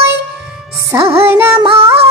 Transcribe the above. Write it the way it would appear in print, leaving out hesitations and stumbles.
സഹനമായി.